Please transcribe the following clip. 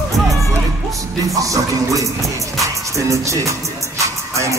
Soaking wet, spin the check. I am.